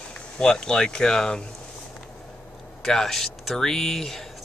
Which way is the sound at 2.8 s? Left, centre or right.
Centre.